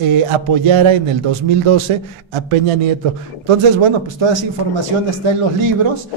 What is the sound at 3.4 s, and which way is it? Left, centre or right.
Speech, right.